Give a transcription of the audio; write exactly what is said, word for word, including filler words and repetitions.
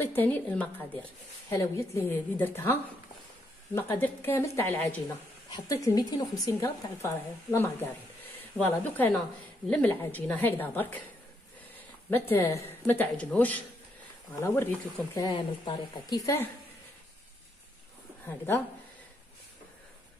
ثاني المقادير حلويات اللي درتها، المقادير كامل تاع العجينة. حطيت مئتين وخمسين غرام تاع la margarine. Voilà، دوك أنا نلم العجينة هكذا برك، ما ما تعجنوش. Voilà، وريت لكم كامل الطريقة كيفاه هكذا.